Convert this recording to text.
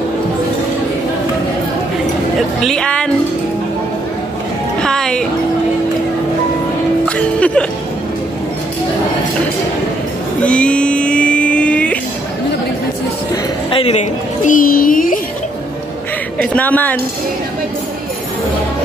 Lian. Hi. Yee. Ay, dili. Yee. It's naman.